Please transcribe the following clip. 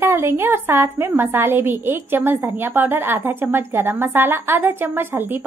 डाल देंगे और साथ में मसाले भी, 1 चम्मच धनिया पाउडर, आधा चम्मच गरम मसाला, आधा चम्मच हल्दी।